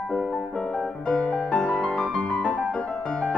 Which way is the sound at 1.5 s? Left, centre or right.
Left.